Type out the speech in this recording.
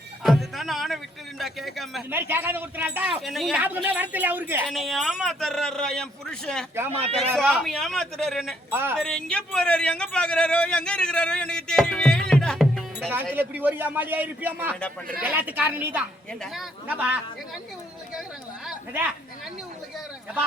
அதுதான் நானும் விட்டுட்டா கேட்காம. இந்த மாதிரி கேட்காத கொடுத்தனால தான் உன் ஞாபகமே வரதில்லை அவருக்கு. என்னை ஏமாத்துறாரா என் புருஷன். ஏமாத்துறாரா? என் சுவாமி ஏமாத்துறாரு என்ன. ஆ. வேற எங்க போறாரு, எங்க பாக்குறாரோ, எங்க இருக்கிறாரோ எனக்கு தெரியவே இல்லடா. இந்த காலத்துல இப்படி ஒரு ஏமாளியா இருப்பியாமா? என்னடா பண்றது? எல்லாத்துக்கும் காரணம் நீதான். ஏன்டா? என்னப்பா? எங்க அண்ணி உங்களை கேக்குறாங்களா? என்னதா? எங்க அண்ணி உங்களை கேக்குறாங்க. எப்பா?